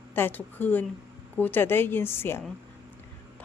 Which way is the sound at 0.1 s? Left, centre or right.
Centre.